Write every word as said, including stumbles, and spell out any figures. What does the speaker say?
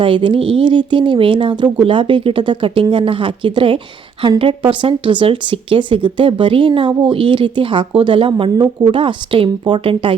ಇದ್ದೀನಿ. ಈ ರೀತಿ ನೀವೇನಾದರೂ ಗುಲಾಬಿ ಗಿಡದ ಕಟಿಂಗನ್ನು ಹಾಕಿದರೆ hundred percent result ಸಿಕ್ಕೇ ಸಿಗುತ್ತೆ. ಬರೀ ನಾವು ಈ ರೀತಿ ಹಾಕೋದಲ್ಲ, ಮಣ್ಣು ಕೂಡ ಅಷ್ಟೇ ಇಂಪಾರ್ಟೆಂಟ್.